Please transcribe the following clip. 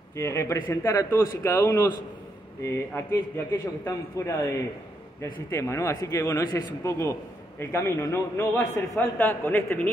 Que representar a todos y cada uno de aquellos que están fuera del sistema, ¿no? Así que bueno, ese es un poco el camino. No va a hacer falta con este ministro.